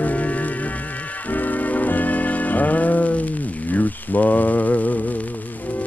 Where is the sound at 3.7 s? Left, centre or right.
Left.